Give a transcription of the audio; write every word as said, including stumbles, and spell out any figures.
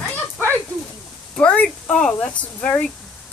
I got bird duty. Bird. Oh, that's very.